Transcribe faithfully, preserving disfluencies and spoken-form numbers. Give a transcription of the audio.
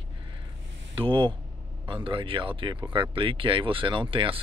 Do Android Auto e Apple CarPlay, que aí você não tem acesso.